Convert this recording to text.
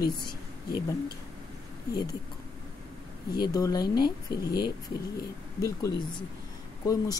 Easy ये बन गया। ये देखो, ये दो लाइनें, फिर ये, फिर ये, बिल्कुल इजी, कोई मुश्किल।